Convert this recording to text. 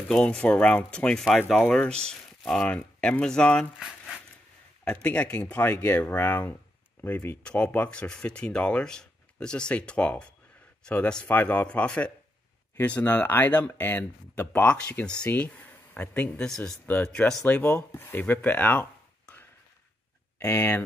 Going for around $25 on Amazon. I think I can probably get around maybe 12 bucks or $15. Let's just say 12. So that's $5 profit. Here's another item, and the box you can see, I think this is the dress label. They rip it out. And